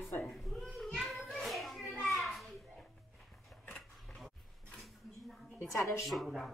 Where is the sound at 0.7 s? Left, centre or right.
Centre.